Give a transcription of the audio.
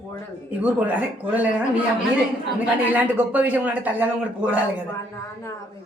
ఈ ఊరు కూడా అదే కోడలేనా మీరే, ఎందుకంటే ఇలాంటి గొప్ప విషయం అంటే తల్లిదండ్రులు కూడా పోడాలి కదా. మా నాన్న.